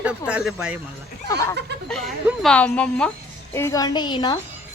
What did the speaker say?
చెప్తాలే బాయ్ మళ్ళా. మా అమ్మమ్మ. ఇదిగోండి ఈయన.